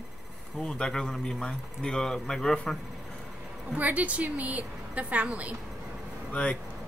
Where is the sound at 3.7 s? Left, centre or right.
Right.